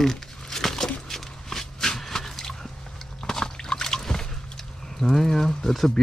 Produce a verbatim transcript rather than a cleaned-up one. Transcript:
Oh yeah, that's a beautiful.